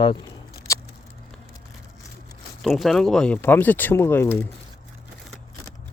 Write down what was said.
똥 싸는 거 봐. 이거 밤새 처먹어, 이거.